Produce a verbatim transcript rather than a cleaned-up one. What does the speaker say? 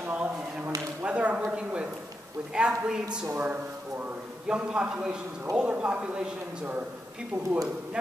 And I wonder whether I'm working with, with athletes or, or young populations or older populations or people who have never